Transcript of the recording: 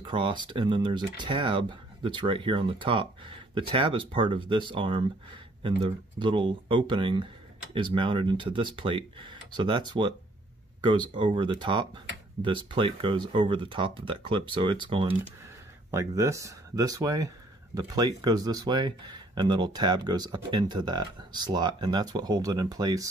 Across, and then there's a tab that's right here on the top. The tab is part of this arm, and the little opening is mounted into this plate. So that's what goes over the top. This plate goes over the top of that clip, so it's going like this, this way, the plate goes this way, and the little tab goes up into that slot, and that's what holds it in place.